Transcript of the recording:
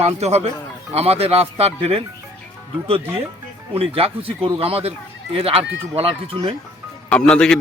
মানতে হবে। আমাদের রাস্তার ড্রেন দুটো দিয়ে উনি যা খুশি করুক, আমাদের এর আর কিছু বলার কিছু নেই। আপনাদের কি?